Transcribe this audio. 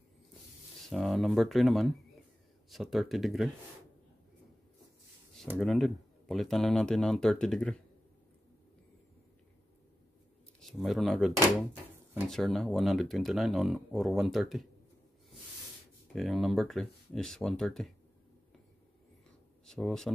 Sa number 3 naman, sa 30 degree. So, ganun din. Palitan lang natin ng 30 degree. So, mayroon na agad tayong answer na 129 or 130. Okay, yung number 3 is 130. So, sa